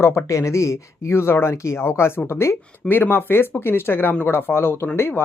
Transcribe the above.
Property అనేది use అవడానికి అవకాశం ఉంటుంది. మీరు మా ఫేస్బుక్, ఇన్స్టాగ్రామ్ను కూడా ఫాలో అవుతుండండి.